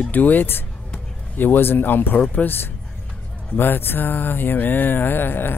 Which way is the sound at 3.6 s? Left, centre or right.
Left.